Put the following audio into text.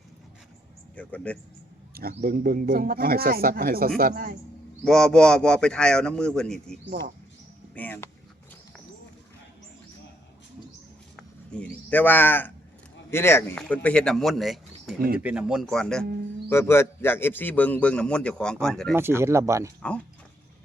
เดี๋ยวก่อนเด้อ อ่ะ เบิ่ง เบิ่ง เบิ่ง เอาให้ชัดๆ เอาให้ชัดๆ บ่ ไปถ่ายเอานำมือเพิ่นนี่ติ บอก แม่น นี่ แต่ว่าที่แรกนี่เพิ่นไปเฮ็ดน้ำมนต์เด้ นี่มันจะเป็นน้ำมนต์ก่อนเด้อ เพื่ออยากเอฟซีเบิ่งน้ำมนต์เจ้าของก่อนก็ได้ มาสิเห็นละบาดนี้ เอ้า